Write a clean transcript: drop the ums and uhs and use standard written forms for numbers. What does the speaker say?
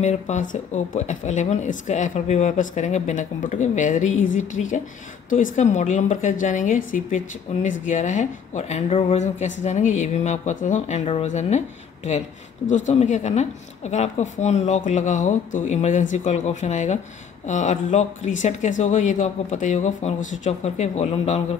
मेरे पास है Oppo F11, इसका FRP bypass करेंगे बिना कंप्यूटर के, very easy trick है। तो इसका मॉडल नंबर कैसे जानेंगे, CPH 1911 है। और एंड्रॉयड वर्जन कैसे जानेंगे ये भी मैं आपको बताता हूँ, एंड्रॉयड वर्जन है 12। तो दोस्तों हमें क्या करना है, अगर आपका फ़ोन लॉक लगा हो तो इमरजेंसी कॉल का ऑप्शन आएगा, और लॉक रीसेट कैसे होगा ये तो आपको पता ही होगा, फ़ोन को स्विच ऑफ करके वॉल्यूम डाउन।